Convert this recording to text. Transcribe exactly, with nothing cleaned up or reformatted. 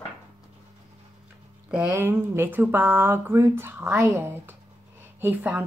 Then Little Baa grew tired. He found